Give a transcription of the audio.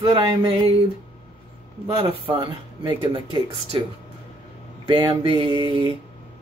That I made. A lot of fun making the cakes too. Bambi.